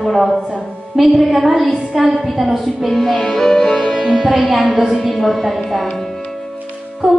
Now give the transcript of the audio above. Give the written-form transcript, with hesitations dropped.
Tavolozza, mentre i cavalli scalpitano sui pennelli, impregnandosi di immortalità. Con